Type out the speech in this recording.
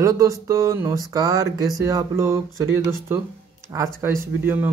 Hello दोस्तों, नमस्कार। कैसे हैं आप लोग। चलिए दोस्तों, आज का इस वीडियो में।